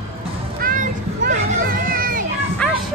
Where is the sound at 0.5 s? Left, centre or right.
Right.